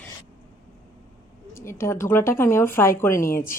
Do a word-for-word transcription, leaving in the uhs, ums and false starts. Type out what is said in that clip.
এটা ধোকলাটাকে আমি আবার ফ্রাই করে নিয়েছি।